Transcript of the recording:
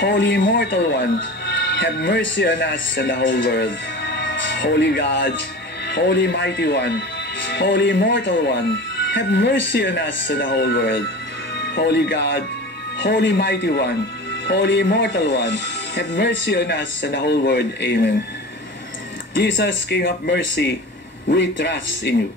Holy Immortal One, have mercy on us and the whole world. Holy God, Holy Mighty One, Holy Immortal One, have mercy on us and the whole world. Holy God, Holy Mighty One, Holy Immortal One, have mercy on us and the whole world. Amen. Jesus, King of Mercy, we trust in you.